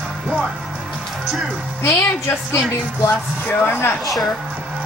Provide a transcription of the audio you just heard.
1, 2. Maybe I'm just gonna do Blast Joe, I'm not sure.